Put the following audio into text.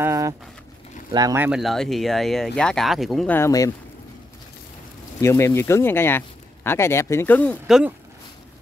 Làng mai Bình Lợi thì giá cả thì cũng mềm, vừa mềm vừa cứng nha cả nhà. Hả, cây đẹp thì nó cứng cứng.